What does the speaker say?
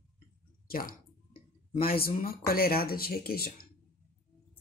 Aqui, ó. Mais uma colherada de requeijão.